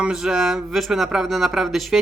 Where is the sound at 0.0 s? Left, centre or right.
Centre.